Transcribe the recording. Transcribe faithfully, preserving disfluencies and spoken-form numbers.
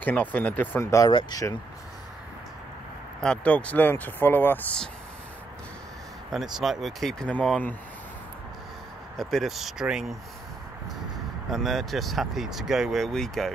Off in a different direction. Our dogs learn to follow us, and it's like we're keeping them on a bit of string, and they're just happy to go where we go.